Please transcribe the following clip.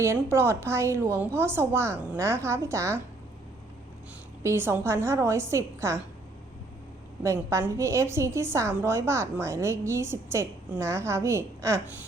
รียญปลอดภัยหลวงพ่อสว่างนะคะพี่จ๋า ปี 2510 ค่ะ แบ่งปันพี่ FC ที่ 300 บาทหมายเลข 27 นะคะพี่อ่ะ